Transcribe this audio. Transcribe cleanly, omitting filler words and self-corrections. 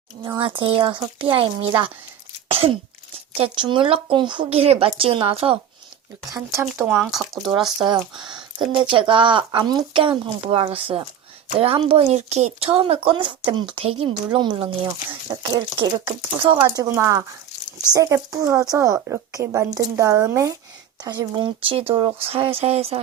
안녕하세요. 소피아입니다. 제 주물럭공 후기를 마치고 나서 이렇게 한참 동안 갖고 놀았어요. 근데 제가 안 묶게 하는 방법을 알았어요. 얘를 한번 이렇게 처음에 꺼냈을 때 되게 물렁물렁해요. 이렇게 이렇게 이렇게 부숴가지고 막 세게 부숴서 이렇게 만든 다음에 다시 뭉치도록 살살살.